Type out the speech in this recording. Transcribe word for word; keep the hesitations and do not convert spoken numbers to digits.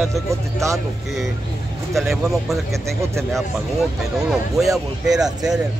Estoy contestando que mi teléfono, pues el que tengo se me apagó, pero lo voy a volver a hacer.